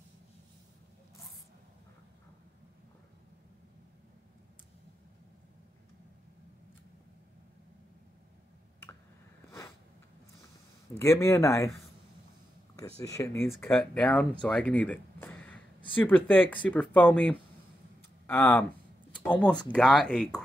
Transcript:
Get me a knife, because this shit needs cut down so I can eat it. Super thick, super foamy. It's almost got a